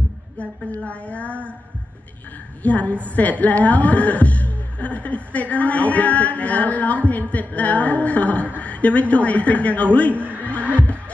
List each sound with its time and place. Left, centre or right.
0.4 s a woman's voice: left
2.6 s a woman's voice: left
10.4 s neigh: left